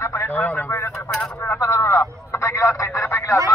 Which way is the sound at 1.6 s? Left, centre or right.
Left.